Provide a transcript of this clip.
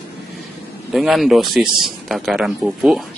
Dengan dosis takaran pupuk.